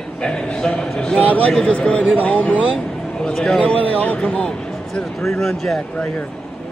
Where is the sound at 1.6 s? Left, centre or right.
Left.